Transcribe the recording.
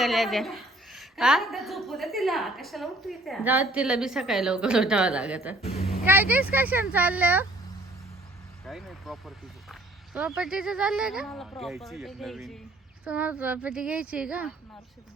त्या हा? झोपू द्या तिला, कशाला उठू त्या. जाऊ, तिला बी सकाळी लवकर उठावं लागत. काय डिस्कशन चाललंय? काही नाही, प्रॉपर्टी. प्रॉपर्टीचं चाललंय का? घ्यायची एक नवीन. तुम्हाला प्रॉपर्टी घ्यायची आहे का?